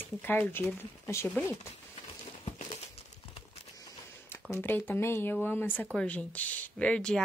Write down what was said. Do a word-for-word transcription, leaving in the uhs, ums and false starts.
Encardido. Achei bonito. Comprei também, eu amo essa cor, gente. Verde.